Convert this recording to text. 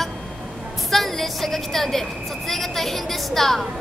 たくさん列車が来たので撮影が大変でした。